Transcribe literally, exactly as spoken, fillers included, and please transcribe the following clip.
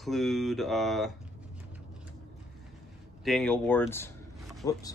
Include uh, Daniel Ward's, whoops,